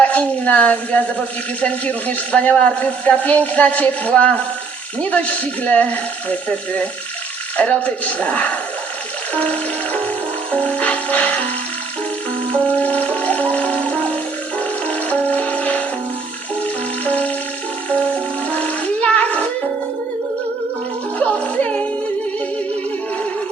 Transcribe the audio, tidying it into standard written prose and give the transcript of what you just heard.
Inna gwiazda polskiej piosenki, również wspaniała artystka, piękna, ciepła, niedościgle, niestety, erotyczna.